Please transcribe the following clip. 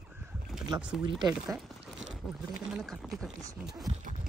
Gloves ഊരിയിട്ടെടുത്തേ. ഓ, ഇവിടെയൊക്കെ നല്ല കട്ടി കട്ടി സ്നോ.